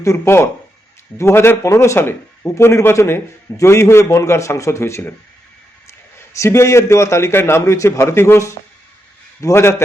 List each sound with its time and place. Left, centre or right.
0.0 s a man's voice: left
6.3 s a man's voice: left